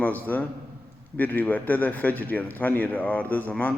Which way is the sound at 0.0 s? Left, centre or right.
Left.